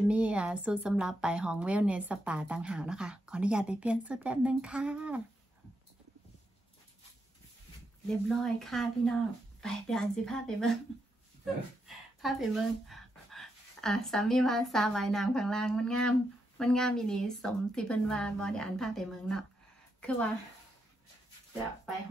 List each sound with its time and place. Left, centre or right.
0.1 s a woman's voice: centre
8.1 s a woman's voice: centre
12.2 s a woman's voice: centre